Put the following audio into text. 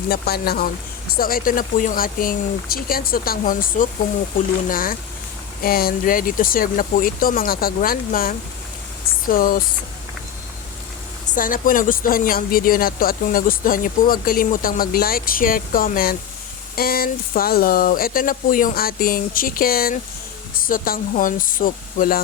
Na panahon. So, ito na po yung ating chicken sotanghon soup. Kumukulo na. And ready to serve na po ito, mga ka-grandma. So, sana po nagustuhan niyo ang video na to at kung nagustuhan niyo po, huwag kalimutang mag-like, share, comment, and follow. Ito na po yung ating chicken sotanghon soup. Walang